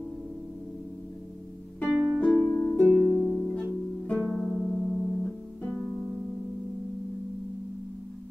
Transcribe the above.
(no speech)